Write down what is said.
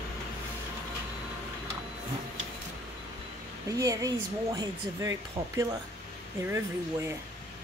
But yeah, these warheads are very popular. They're everywhere.